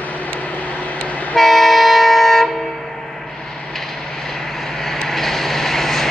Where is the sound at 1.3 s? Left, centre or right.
Centre.